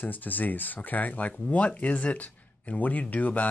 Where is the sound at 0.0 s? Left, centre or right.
Left.